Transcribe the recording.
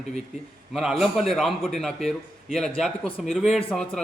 వ్యక్తి మన అల్లంపల్లి రామకోటి నా పేరు. ఇలా జాతి కోసం 27 సంవత్సరాలు.